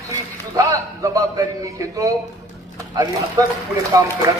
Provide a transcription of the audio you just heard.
सुद्धा जबाबदारी मी घेतो आणि असंच पुढे काम करत.